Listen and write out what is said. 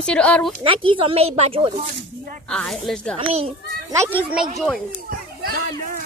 See the other one? Nikes are made by Jordans. All right, let's go. I mean, Nikes make Jordans.